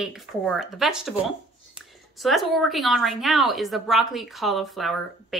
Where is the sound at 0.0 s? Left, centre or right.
Centre.